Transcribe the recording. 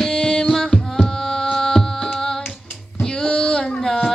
In my heart, you and I.